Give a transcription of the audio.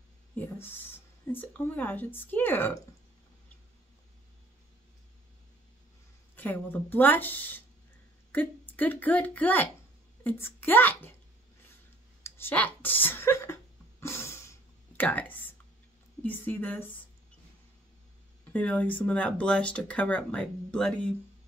Yes. It's, oh my gosh, it's cute. Okay, well the blush, good, good, good, good. It's good. Shit. Guys, you see this? Maybe I'll use some of that blush to cover up my bloody